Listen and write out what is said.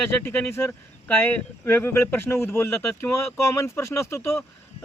ज्या ठिकाणी सर काय वेगवेगळे प्रश्न उद्भवले जातात किंवा कॉमन प्रश्न असतो तो.